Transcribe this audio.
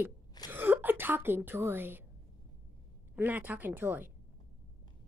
A talking toy. I'm not talking toy.